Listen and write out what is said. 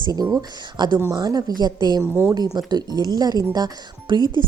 ನೀವು ಅದು ಮಾನವೀಯತೆ, ಮೋಡಿ ಮತ್ತು ಎಲ್ಲರಿಂದ ಪ್ರೀತಿ.